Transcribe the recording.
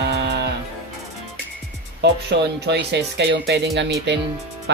Option, choices kayong pwedeng gamitin.